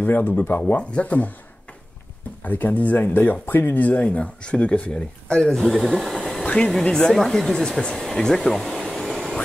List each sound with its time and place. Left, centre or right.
0.0 s speech: left
0.7 s speech: left
2.4 s speech: left
4.0 s speech: left; by 6.4 s centre
6.4 s a sound: left
6.8 s speech: centre
8.4 s hair dryer: centre